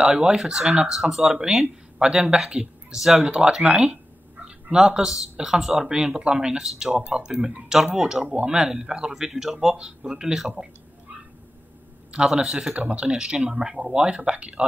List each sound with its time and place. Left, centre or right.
0.0 s speech: centre
9.1 s speech: centre
12.3 s speech: centre